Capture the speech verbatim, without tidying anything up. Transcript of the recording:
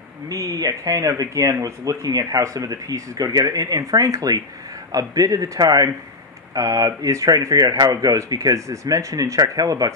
Me, I kind of, again, was looking at how some of the pieces go together, and, and frankly, a bit of the time uh, is trying to figure out how it goes, because as mentioned in Chuck Hellebuyck's